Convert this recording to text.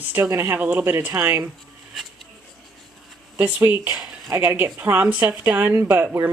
Still gonna have a little bit of time this week. I gotta get prom stuff done, but we're